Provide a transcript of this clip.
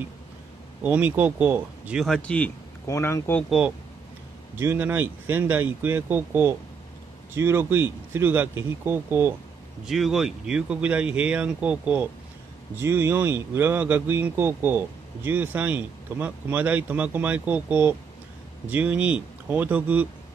近江高校、18位、興南高校、17位、仙台育英高校、16位、敦賀気比高校、15位、龍谷大平安高校、14位、浦和学院高校、13位、駒大苫小牧高校、12位、報徳。